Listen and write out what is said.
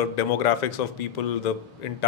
demographics of people, the entire